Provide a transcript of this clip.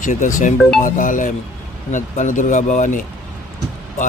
Kshetra Swayambhu మాతాలయం Vanadurga Bhavani.